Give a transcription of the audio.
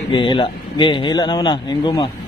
Ge, hila. Ge, hila na muna. Yung guma.